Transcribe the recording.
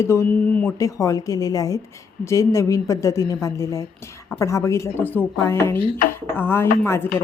दोन मोठे हॉल केलेले आहेत, जे नवीन पद्धतीने बांधलेले आहेत. आपण हा बघितला तो सोफा आहे आणि हा ही माजघर.